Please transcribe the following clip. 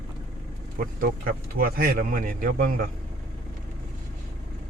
ฝนตกครับทั่วไทยแล้วมื้อนี้เดี๋ยวเบิ่งดอก